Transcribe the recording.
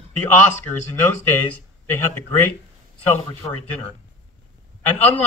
The Oscars, in those days, they had the great celebratory dinner. And unlike